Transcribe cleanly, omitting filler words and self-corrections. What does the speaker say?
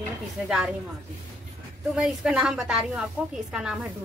मैं पीसने जा रही हूँ अभी। तो मैं इसका नाम बता रही हूँ आपको कि इसका नाम है।